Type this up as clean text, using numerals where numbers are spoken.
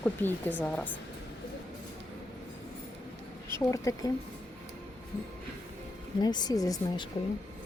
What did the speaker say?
Копійки зараз. Шортики. Не всі зі знижкою.